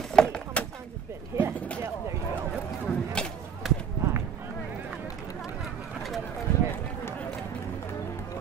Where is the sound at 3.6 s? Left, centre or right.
Centre.